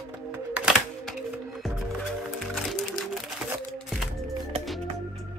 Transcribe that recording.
(no speech)